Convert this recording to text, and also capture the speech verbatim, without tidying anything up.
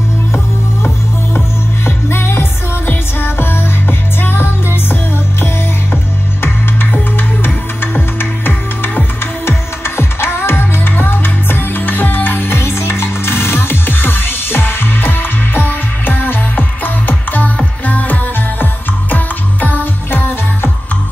내 손을 잡아 잠들 수 없게. I'm in love into you, babe. Amazing to my heart.